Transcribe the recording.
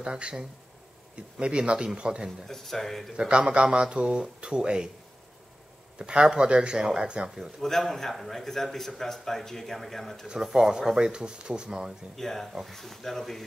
Production, it may be not important. Sorry. The gamma gamma to 2A, the pair production of axion field. Well, that won't happen, right? Because that'd be suppressed by G gamma gamma to the fourth, probably too small, I think. Yeah. Okay. So that'll be.